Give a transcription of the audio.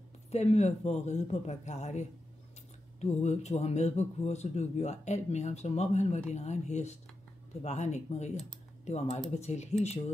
5 øre for at ride på Bacardi. Du tog ham med på kurset, du gjorde alt med ham, som om han var din egen hest. Det var han ikke, Maria. Det var mig, der betalte hele showet.